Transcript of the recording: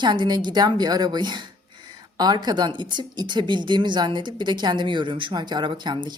Kendine giden bir arabayı arkadan itip itebildiğimi zannedip bir de kendimi yoruyormuşum. Halbuki araba kendi